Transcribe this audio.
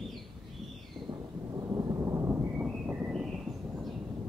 (no speech)